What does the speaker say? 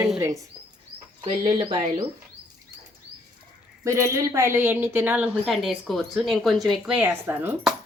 Friends, వెల్లుల్లిపాయలు. మీరు వెల్లుల్లిపాయలు ఎన్ని తినాలనుకుంటే అన్ని వేసుకోవచ్చు. నేను కొంచెం ఎక్కువే వేస్తాను.